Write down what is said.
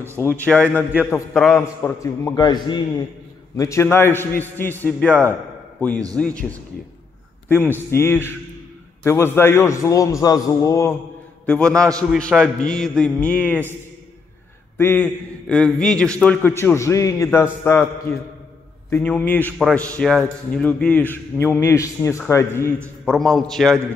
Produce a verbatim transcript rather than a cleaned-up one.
Случайно где-то в транспорте, в магазине начинаешь вести себя по-язычески. Ты мстишь, ты воздаешь злом за зло, ты вынашиваешь обиды, месть, ты видишь только чужие недостатки, ты не умеешь прощать, не любишь, не умеешь снисходить, промолчать.